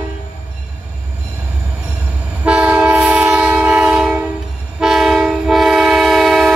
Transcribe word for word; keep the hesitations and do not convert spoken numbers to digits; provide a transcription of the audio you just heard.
(no speech)